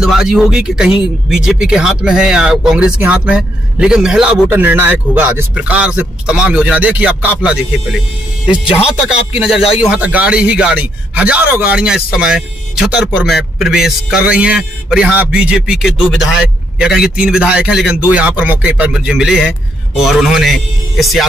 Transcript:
जल्दबाजी होगी कि कहीं बीजेपी के हाथ में है या कांग्रेस के हाथ में है, लेकिन महिला वोटर निर्णायक होगा। जिस प्रकार से तमाम योजना देखिए, आप काफिला देखिए पहले, इस जहां तक आपकी नजर जाएगी वहां तक गाड़ी ही गाड़ी, हजारों गाड़ियां इस समय छतरपुर में प्रवेश कर रही हैं। और यहाँ बीजेपी के दो विधायक या कहेंगे तीन विधायक हैं, लेकिन दो यहाँ पर मौके पर मुझे मिले हैं और उन्होंने इस।